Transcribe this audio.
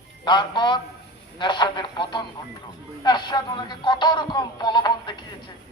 তারপর এরশাদের পতন ঘটল। এরশাদ ওনাকে কত রকম প্রলোভন দেখিয়েছে।